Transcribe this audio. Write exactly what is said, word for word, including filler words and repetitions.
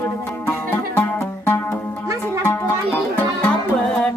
Masih.